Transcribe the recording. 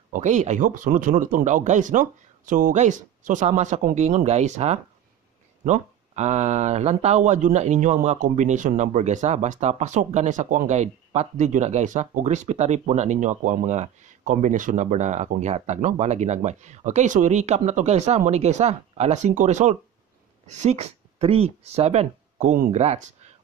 Okay, I hope sunod-sunod itong daog guys, no? So guys, so sama sa kong giingon guys ha, no? Lantawa jud na ninyo ang mga combination number guys ha. Basta pasok gani sa kuang guide, patdi jud na guys ha. Ug respetari po na ninyo ako ang mga combination number na akong gihatag, no? Bala ginagmay. Okay, so i-recap na to guys ha. Mo ni guys ha. Alas 5 result 637. Congrats.